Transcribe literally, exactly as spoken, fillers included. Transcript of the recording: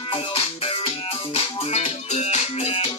(no speech)